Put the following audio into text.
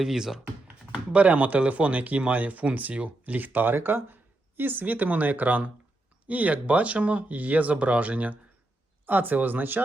Телевізор. Беремо телефон, який має функцію ліхтарика, і світимо на екран. І, як бачимо, є зображення. А це означає,